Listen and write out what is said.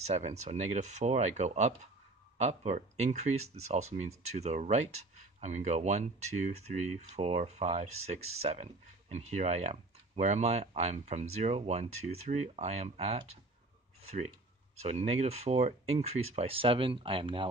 7. So negative 4, I go up, up, or increase. This also means to the right. I'm going to go 1, 2, 3, 4, 5, 6, 7. And here I am. Where am I? I'm from 0, 1, 2, 3. I am at 3. So negative 4 increased by 7. I am now